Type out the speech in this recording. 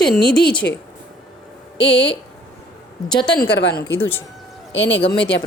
નિધિ છે એ જતન કરવાનું કીધું છે. એને ગમે ત્યાં.